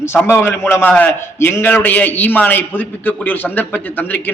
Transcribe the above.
சம்பவங்கள் மூலமாக எங்களுடைய ஈமானை புதுப்பிக்கக்கூடிய ஒரு சந்தர்ப்பத்தை தந்திருக்கின்ற.